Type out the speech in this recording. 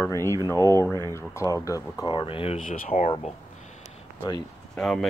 Even the oil rings were clogged up with carbon. It was just horrible. But I'll make